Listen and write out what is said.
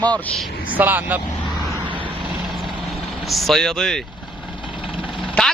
مارش، الصلاة على النبي. الصياديه. تعال.